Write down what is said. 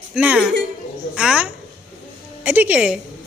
না, এটা কে?